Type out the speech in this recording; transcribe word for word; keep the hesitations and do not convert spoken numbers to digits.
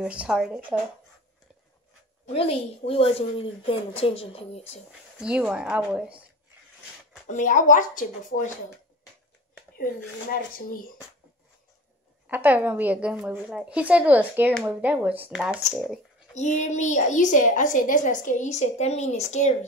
Retarded though. Really, we wasn't really paying attention to it. So You weren't. I was. I mean, I watched it before, so it really didn't matter to me. I thought it was gonna be a good movie. Like he said, it was a scary movie. That was not scary. You hear me? You said I said that's not scary. You said that mean it's scary.